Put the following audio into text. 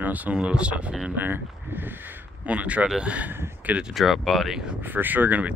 Some little stuff here and there. I want to try to get it to drop body. We're for sure going to be